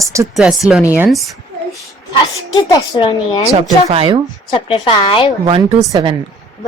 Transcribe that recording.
First Thessalonians. First Thessalonians. Chapter 5. Chapter 5. 1 to 7.